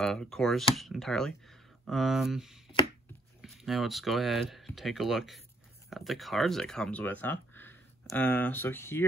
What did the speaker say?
Cores entirely. Now let's go ahead, take a look at the cards it comes with, huh? So here.